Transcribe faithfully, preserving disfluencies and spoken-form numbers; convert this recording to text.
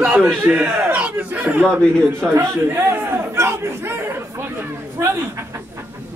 Phil shit. Some love in here type shit. Freddie.